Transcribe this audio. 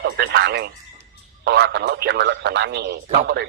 ต้องเป็น51 เพราะว่าคันเราเขียนไว้ลักษณะนี้ เราบ่ได้